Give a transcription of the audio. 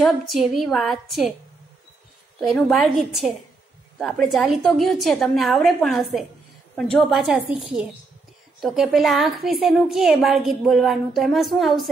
અજબ જેવી વાત છે. તો એનું બાળગીત છે, તો આપણે ચાલી તો ગયું જ છે, તમને આવડે પણ હશે, પણ જો પાછા શીખીએ તો કે પેલા આંખ વિશેનું કીએ બાળગીત બોલવાનું, તો એમાં શું આવશે?